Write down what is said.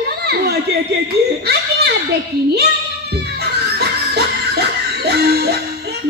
ও, আছে, আছে, আছে। আগে আর দেখিনি।